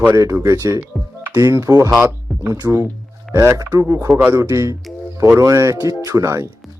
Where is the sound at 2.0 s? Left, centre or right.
Right.